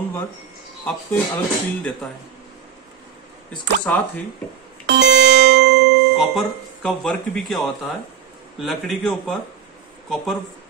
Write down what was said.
Work आपको एक अलग फील देता है। इसके साथ ही कॉपर का वर्क भी क्या होता है, लकड़ी के ऊपर कॉपर।